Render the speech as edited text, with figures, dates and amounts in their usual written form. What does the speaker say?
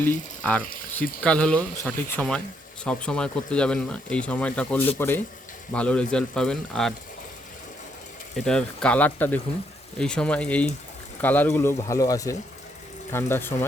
আর শীতকাল হলো সঠিক সময়, সব সময় করতে যাবেন না, এই সময়টা করলে পরে ভালো রেজাল্ট পাবেন। আর এটার কালারটা দেখুন, এই সময় এই কালারগুলো ভালো আসে ঠান্ডার সময়।